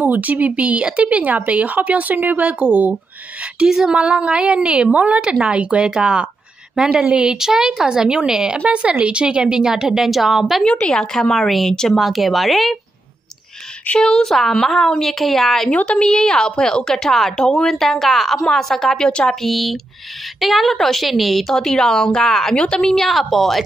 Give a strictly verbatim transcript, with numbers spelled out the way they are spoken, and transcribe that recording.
မှု G B V အသိပညာပေးဟောပြောဆွေးနွေးပွဲကိုဒီဇင်ဘာလငါးရက်နေ့မွန်းလွဲတနာရီခွဲကမန္တလေးချမ်းသာစံမြို့နယ်အမှတ်ဆယ့်လေးအခြေခံပညာထက်တန်းကျောင်းပတ်မြို့တရာခမ်းမတွင်ကျင်းပခဲ့ပါတယ်။ရှေးဦးစွာမဟာအောင်မြေခရိုင်အမျိုးသမီးရေးရာအဖွဲ့ဥက္ကဋ္ဌဒေါ်ဝင်းတန်းကအမှာစကားပြောကြားပြီးတရားလွှတ်တော်ရှေ့နေဒေါ်တီတော်အောင်ကအမျိုးသမီးများအပေါ်